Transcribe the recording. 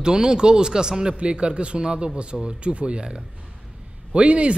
दोनों को उसका सामने प्ले करके सुना दो, बस वो चुप हो जाएगा। हो ही नहीं।